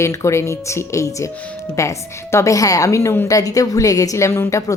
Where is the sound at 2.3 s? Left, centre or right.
Left.